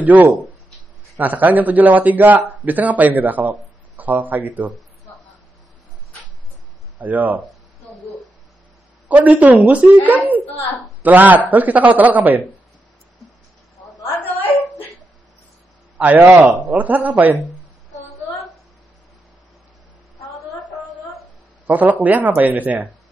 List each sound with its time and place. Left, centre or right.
0.0 s a man's voice: right
7.0 s a man's voice: right
9.1 s a man's voice: centre
16.0 s a man's voice: right
21.6 s a man's voice: right